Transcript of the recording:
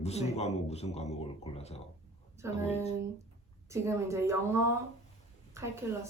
무슨 과목 무슨 과목을 골라서? 저는 지금 이제 영어, calculus.